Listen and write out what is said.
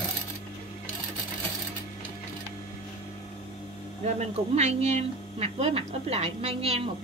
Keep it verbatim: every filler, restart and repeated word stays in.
Rồi mình cũng may ngang mặt với mặt úp lại, may ngang một.